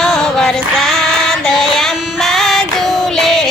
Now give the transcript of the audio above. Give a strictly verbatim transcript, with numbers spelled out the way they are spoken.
વરસાદ અંબા ઝૂલે.